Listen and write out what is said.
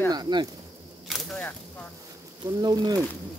Này. Con lâu nữa.